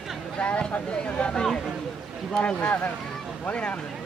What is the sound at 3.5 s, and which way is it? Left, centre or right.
Speech, left.